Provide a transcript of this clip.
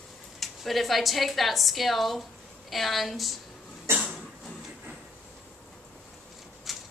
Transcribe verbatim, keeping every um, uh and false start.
But if I take that scale and